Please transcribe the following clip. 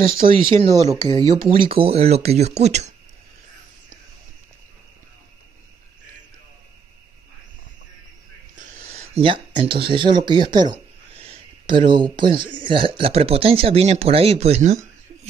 Estoy diciendo lo que yo publico es lo que yo escucho. Ya, entonces eso es lo que yo espero. Pero pues la prepotencia viene por ahí, pues, ¿no?